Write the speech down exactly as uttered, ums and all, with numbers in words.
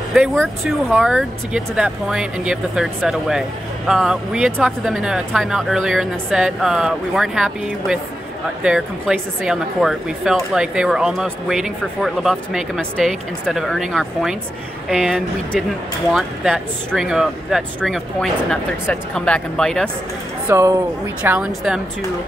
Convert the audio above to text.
They worked too hard to get to that point and give the third set away. Uh, we had talked to them in a timeout earlier in the set. Uh, we weren't happy with uh, their complacency on the court. We felt like they were almost waiting for Fort LeBoeuf to make a mistake instead of earning our points, and we didn't want that string of that string of points in that third set to come back and bite us. So we challenged them to